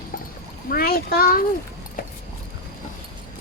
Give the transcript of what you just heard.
ไม่ต้อง